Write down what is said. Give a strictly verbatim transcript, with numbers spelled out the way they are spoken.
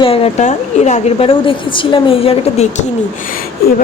জায়গাটা এর আগের বারেও দেখেছিলাম, এই জায়গাটা দেখিনি। এবার।